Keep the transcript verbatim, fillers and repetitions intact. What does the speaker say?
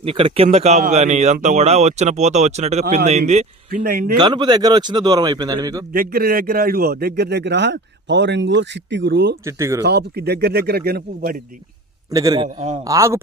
ఇక్కడ కింద కాపు గానీ ఇదంతా కూడా వచ్చిన పూత వచ్చినట్టుగా పిండి అయింది. పిండి అయింది. గనుపు దగ్గర వచ్చిందా, దూరం అయిపోయిందండి మీకు? దగ్గర దగ్గర, ఇదిగో దగ్గర దగ్గర పవరింగు, చిట్టిగురు. చిట్టిగురు. కాపుకి దగ్గర దగ్గర గెనుపు పడిద్ది. దగ్గర ఆ. ఆకు.